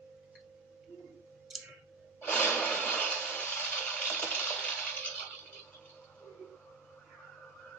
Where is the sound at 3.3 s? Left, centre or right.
Left.